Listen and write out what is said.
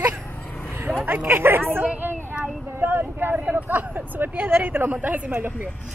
Ay, ¿qué es eso? Ahí, Sube piedra y te lo montas encima de los míos.